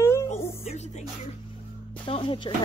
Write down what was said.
Oh, there's a thing here. Don't hit your head.